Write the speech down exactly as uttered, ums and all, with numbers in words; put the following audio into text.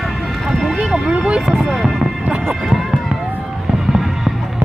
아, 모기가 물고 있었어요.